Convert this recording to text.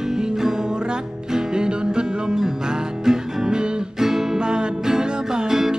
ให้งูรัดให้โดนพัดลมบาดมือบาดมือแล้วบาด